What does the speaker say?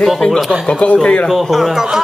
哥好啦，哥哥 OK 啦。哥哥好啦。